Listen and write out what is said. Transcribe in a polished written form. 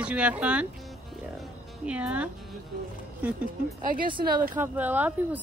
Did you have fun? Yeah. Yeah. I guess another compliment. A lot of people